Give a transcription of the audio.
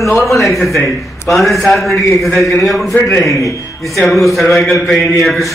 Normal exercise 5 से 7 minute की exercise करेंगे, अपन फिट रहेंगे, जिससे अपन को सर्वाइकल पेन या फिर।